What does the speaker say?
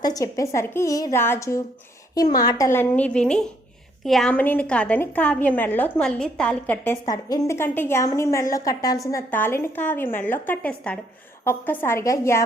చెప్పేసరికి రాజు ఈ మాటలన్నీ విని యామినిని కాదని కావ్య మెడలో మళ్ళీ తాళి కట్టేస్తాడు. ఎందుకంటే యామిని మెడలో కట్టాల్సిన తాళిని కావ్య మెడలో కట్టేస్తాడు. ఒక్కసారిగా.